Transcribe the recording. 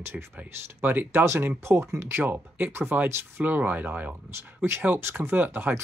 Toothpaste, but it does an important job. It provides fluoride ions, which helps convert the